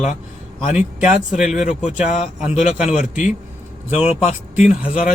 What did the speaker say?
आणि त्याच रेल्वे रोकोच्या आंदोलकांवरती जवळपास 3000.